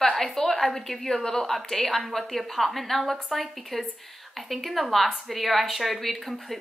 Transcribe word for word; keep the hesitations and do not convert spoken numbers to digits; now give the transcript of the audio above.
But I thought I would give you a little update on what the apartment now looks like, because I think in the last video I showed we'd completely